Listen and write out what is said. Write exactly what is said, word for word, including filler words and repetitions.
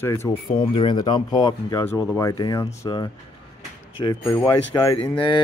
See, it's all formed around the dump pipe and goes all the way down. So G F B wastegate in there.